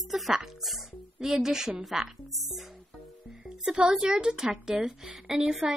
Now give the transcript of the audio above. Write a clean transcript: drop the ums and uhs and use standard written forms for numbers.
The facts. The addition facts. Suppose you're a detective and you find